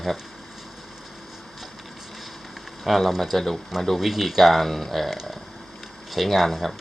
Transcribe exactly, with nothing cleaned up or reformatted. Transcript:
ครับ เรามาจะดูมาดูวิธีการ ใช้งานนะครับ